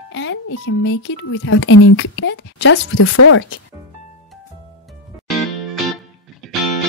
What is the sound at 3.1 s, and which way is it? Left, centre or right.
Speech, left.